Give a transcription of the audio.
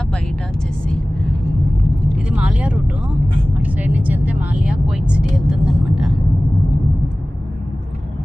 బయట వచ్చేసి ఇది మాలియా రూటు. అటు సైడ్ నుంచి వెళ్తే మాలియా కువైట్ సిటీ వెళ్తుంది అనమాట.